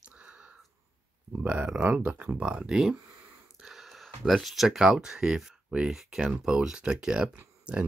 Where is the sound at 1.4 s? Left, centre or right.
Right.